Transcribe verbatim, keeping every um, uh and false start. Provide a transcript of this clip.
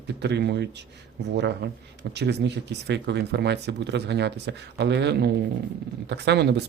Підтримують ворога. От через них якісь фейкові інформації будуть розганятися. Але, ну, так само небезпечно.